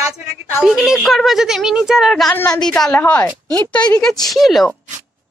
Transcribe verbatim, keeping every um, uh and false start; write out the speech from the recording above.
Picnic করবো যদি মিনিচারের গান না দিই তাহলে হয়? ইট তো এদিকে ছিল।